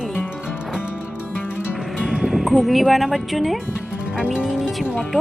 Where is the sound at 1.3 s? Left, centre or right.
Left.